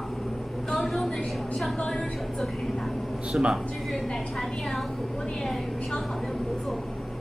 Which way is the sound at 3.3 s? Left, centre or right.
Right.